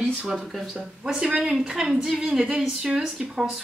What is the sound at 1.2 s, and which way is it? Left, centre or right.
A woman's voice, centre.